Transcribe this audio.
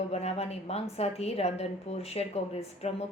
બનાવવાની માંગ સાથે રાધનપુર શહેર કોંગ્રેસ પ્રમુખ.